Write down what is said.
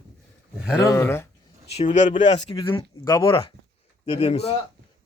Herhalde. Böyle. Çiviler bile eski bizim gabora dediğimiz. Bura.